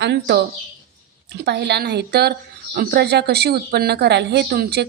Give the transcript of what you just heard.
अंत पाहिला नाही तर प्रजा कशी उत्पन्न कराल? हे तुमचे.